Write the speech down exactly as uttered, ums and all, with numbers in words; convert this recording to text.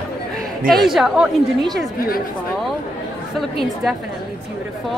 Nearest. Asia. Oh, Indonesia is beautiful. Philippines definitely beautiful.